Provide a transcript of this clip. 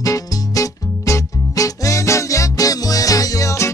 En el día que muera yo.